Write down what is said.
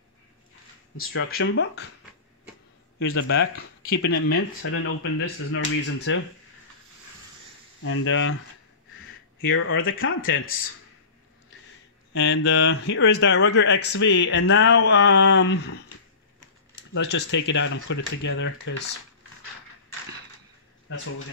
Instruction book. Here's the back. Keeping it mint. I didn't open this. There's no reason to. And here are the contents. And here is the iRugger XV. And now let's just take it out and put it together, because that's what we're going to.